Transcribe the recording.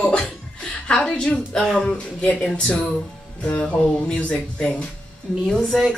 How did you get into the whole music thing? Music.